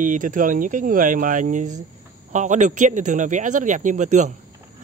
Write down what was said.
Thì thường thường những cái người mà họ có điều kiện thì thường là vẽ rất đẹp như bờ tường.